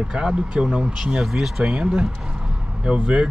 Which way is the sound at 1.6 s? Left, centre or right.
Centre.